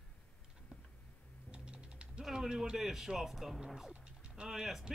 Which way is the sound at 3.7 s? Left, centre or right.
Centre.